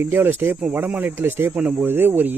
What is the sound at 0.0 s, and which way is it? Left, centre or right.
Speech, right.